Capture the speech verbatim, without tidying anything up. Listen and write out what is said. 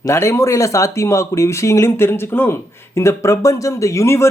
நடைமுறையில் சாத்தியமாகக்கூடிய விஷயங்களையும் தெரிஞ்சுக்கணும். இந்த பிரபஞ்சம், இந்த யூனிவர்ஸ்.